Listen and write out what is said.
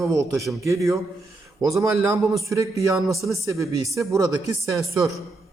Voltajım geliyor. O zaman lambamın sürekli yanmasının sebebi ise buradaki sensör.